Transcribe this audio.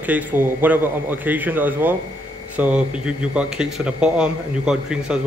Cakes for whatever occasion as well. So you've got cakes at the bottom and you've got drinks as well.